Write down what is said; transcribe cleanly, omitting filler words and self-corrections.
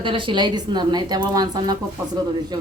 त्याला शिलाई दिसणार नाही, त्यामुळे माणसांना खूप फसगत होते.